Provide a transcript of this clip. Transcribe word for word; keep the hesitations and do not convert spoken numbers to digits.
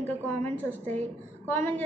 ఇంకా కామెంట్స్ వస్తాయి. కామెంట్.